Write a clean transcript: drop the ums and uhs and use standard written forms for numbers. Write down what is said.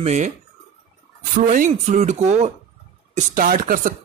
में flowing fluid को start कर सकते।